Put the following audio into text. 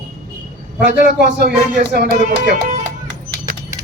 ప్రజల కోసం ఏం చేసామనేది ముఖ్యం.